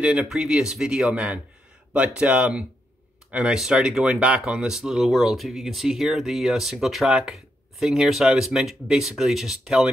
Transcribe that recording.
In a previous video, man. But, and I started going back on this little world. If you can see here, the single track thing here. So I was basically just telling